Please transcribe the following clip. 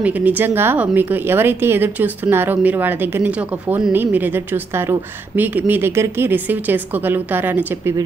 మీకు నిజంగా మీకు ఎవరైతే ఎదురు చూస్తున్నారో మీరు వాళ్ళ దగ్గర నుంచి ఒక ఫోన్ని మీరు ఎదురు చూస్తారు, మీ దగ్గరికి రిసీవ్ చేసుకోగలుగుతారు అని చెప్పి.